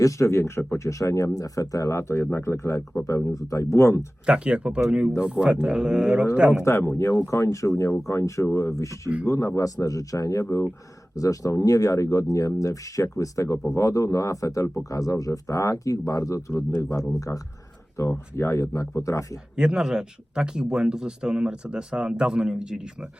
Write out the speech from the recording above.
Jeszcze większe pocieszenie Vettela to jednak Leclerc popełnił tutaj błąd. Taki jak popełnił Dokładnie. Vettel rok temu. Rok temu. Nie ukończył wyścigu na własne życzenie. Był zresztą niewiarygodnie wściekły z tego powodu. No a Vettel pokazał, że w takich bardzo trudnych warunkach to ja jednak potrafię. Jedna rzecz, takich błędów ze strony Mercedesa dawno nie widzieliśmy.